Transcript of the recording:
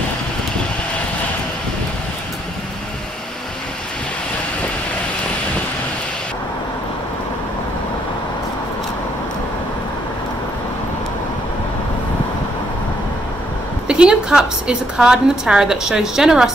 The King of Cups is a card in the tarot that shows generosity.